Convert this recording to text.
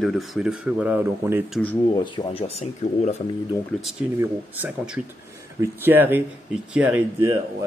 De feu et de feu, voilà. Donc on est toujours sur un jeu à 5 euros, la famille. Donc le ticket numéro 58, le carré et carré d'or.